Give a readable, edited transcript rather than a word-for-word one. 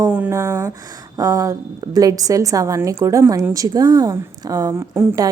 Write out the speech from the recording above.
ఉన్న blood cells అవన్నీ కూడా మంచిగా ఉంటాయి.